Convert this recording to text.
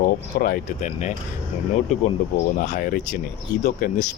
പ്രോപ്പറായിട്ട് തന്നെ മുന്നോട്ട് കൊണ്ടുപോകുന്ന ഹൈറിച്ചിന് ഇതൊക്കെ.